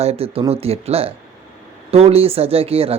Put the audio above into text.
1998 Dolly சஜகே.